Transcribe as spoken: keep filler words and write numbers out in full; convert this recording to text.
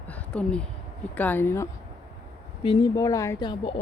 ต้นนี้ปีกายนี่เนาะ ปีนี้บ่หลายจ้าบ่ออก.